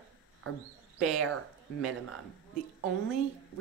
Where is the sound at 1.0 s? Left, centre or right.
Centre.